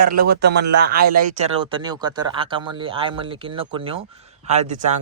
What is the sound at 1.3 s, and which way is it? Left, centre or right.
A man's voice, centre.